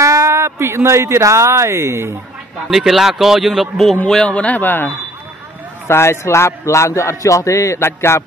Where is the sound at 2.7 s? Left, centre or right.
Centre.